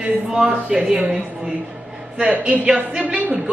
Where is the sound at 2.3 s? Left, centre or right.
Right.